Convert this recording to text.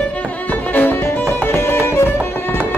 (no speech)